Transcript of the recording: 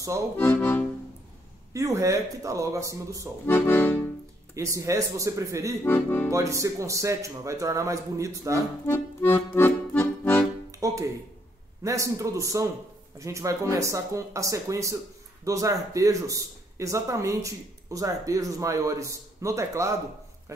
Sol e o Ré que está logo acima do Sol. Esse Ré, se você preferir, pode ser com sétima, vai tornar mais bonito, tá? Ok. Nessa introdução, a gente vai começar com a sequência dos arpejos, exatamente os arpejos maiores no teclado.